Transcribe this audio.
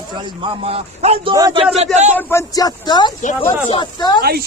40 मामा आणि 2000 रुपये, 275, 276.